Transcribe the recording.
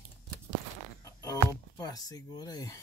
Opa, segura aí.